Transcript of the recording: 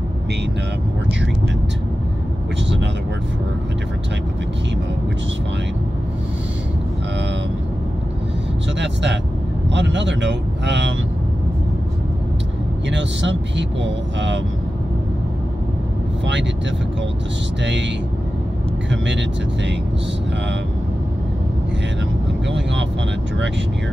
Mean more treatment, which is another word for a different type of a chemo, which is fine. So that's that. On another note, you know, some people find it difficult to stay committed to things. And I'm going off on a direction here.